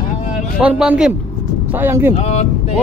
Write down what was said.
Pelan-pelan Kim. Sayang Kim.